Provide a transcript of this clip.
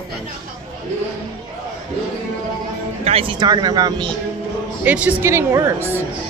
Guys, he's talking about me. It's just getting worse.